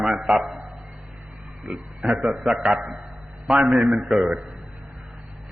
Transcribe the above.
มาตัด สกัด ไม้ไม่ให้มันเกิด